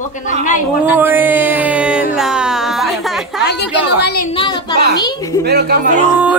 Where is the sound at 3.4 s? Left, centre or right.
Left.